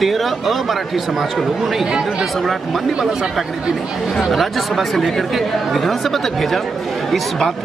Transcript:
13 अमराठी समाज के लोगों ने हिंदू सम्राट माननीय बाला साहब ठाकरे जी ने राज्यसभा से लेकर के विधानसभा तक भेजा। इस बात।